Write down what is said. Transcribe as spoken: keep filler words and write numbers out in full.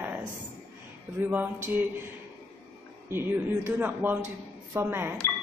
If you want to, you, you, you do not want to format.